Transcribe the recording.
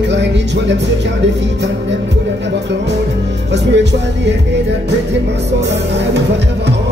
Lineage when them still can't defeat and them could never clone. But spiritual DNA that print in my soul and I will forever own.